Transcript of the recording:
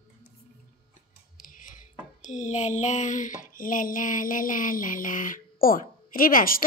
Ля-ля, ля-ля-ля-ля-ля-ля. О, ребят, что